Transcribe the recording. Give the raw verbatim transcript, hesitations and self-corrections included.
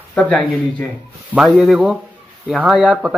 तब जाएंगे नीचे। भाई ये देखो यहाँ यार पता।